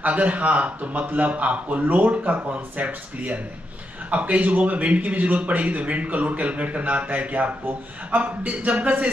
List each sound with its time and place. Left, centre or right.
0.0 s a man's voice: right